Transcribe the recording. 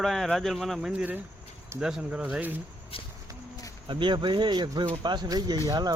અહીંયા રાજલમાના મંદિરે દર્શન કરવા જઈએ. આ બે ભાઈ છે, એક ભાઈ પાસે રહી ગયા, એ હાલા.